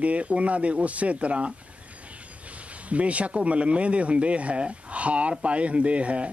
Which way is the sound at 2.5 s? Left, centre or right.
Right.